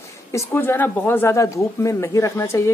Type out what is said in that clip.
इसको जो है ना बहुत ज्यादा धूप में नहीं रखना चाहिए।